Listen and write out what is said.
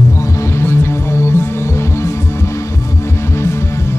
(no speech)